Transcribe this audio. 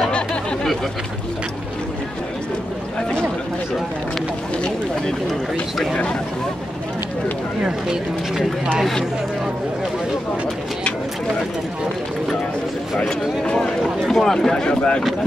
Come on up, guys. Come back.